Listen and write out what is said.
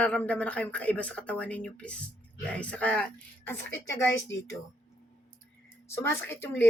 Nararamdaman na kayong kakaiba sa katawan ninyo, please, guys. Saka, ang sakit niya, guys, dito. Sumasakit yung